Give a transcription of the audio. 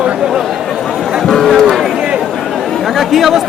কাকা কি অবস্থা?